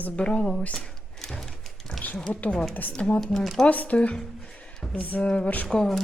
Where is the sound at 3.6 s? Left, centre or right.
Left.